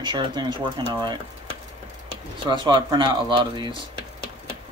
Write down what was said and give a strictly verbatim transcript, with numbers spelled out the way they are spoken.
Make sure everything is working all right. So that's why I print out a lot of these.